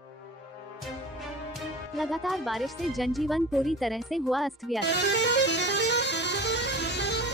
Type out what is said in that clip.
लगातार बारिश से जनजीवन पूरी तरह से हुआ अस्त व्यस्त।